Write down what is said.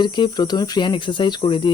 প্রথমে free hand exercise করে দিয়ে।